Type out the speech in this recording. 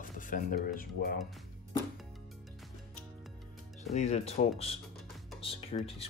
Off the fender as well. So these are Torx security.